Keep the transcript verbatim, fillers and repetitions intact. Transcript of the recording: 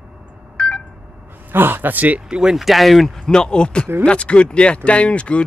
Ah, oh, that's it. It went down, not up. That's good. Yeah, down's good.